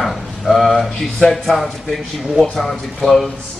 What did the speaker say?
She said talented things, she wore talented clothes.